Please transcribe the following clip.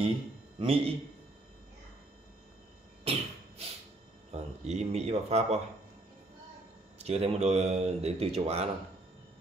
Ý, Mỹ. Ý, Mỹ và Pháp thôi. Chưa thấy một đôi đến từ châu Á nào.